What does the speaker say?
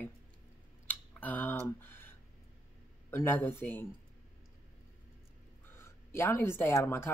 Another thing. Y'all need to stay out of my